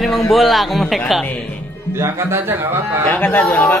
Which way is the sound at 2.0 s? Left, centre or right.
Right.